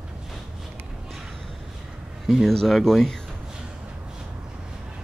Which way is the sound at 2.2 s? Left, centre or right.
Centre.